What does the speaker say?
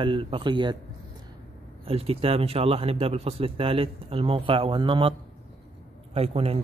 بقية الكتاب إن شاء الله. هنبدأ بالفصل الثالث، الموقع والنمط. هيكون عندي.